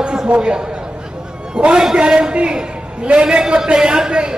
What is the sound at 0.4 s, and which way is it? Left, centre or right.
Speech, right.